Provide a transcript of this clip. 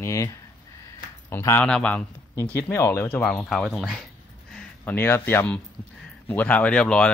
นี้ รองเท้านะวางยังคิดไม่ออกเลยว่าจะวางรองเท้าไว้ตรงไหน ตอนนี้ก็เตรียม หมูกระทะไว้เรียบร้อย